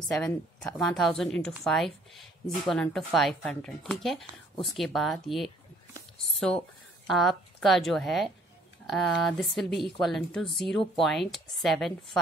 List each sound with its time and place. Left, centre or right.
0.1 s speech: centre